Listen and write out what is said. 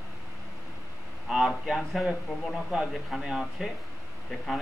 আর ক্যান্সারের প্রবণতা যেখানে আছে সেখানে।